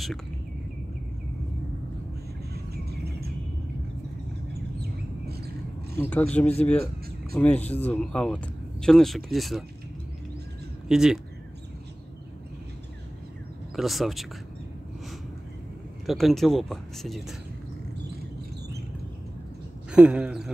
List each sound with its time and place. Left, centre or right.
2.7 s a sound: right
5.2 s bird: right
5.9 s speech: centre
10.9 s speech: centre
13.7 s speech: centre
16.1 s speech: centre
19.9 s speech: centre